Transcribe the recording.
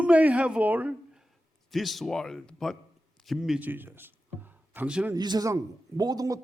May have all this world, but give me Jesus. 당신은 이 세상 모든 것.